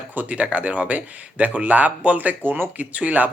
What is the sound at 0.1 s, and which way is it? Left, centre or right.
Speech, right.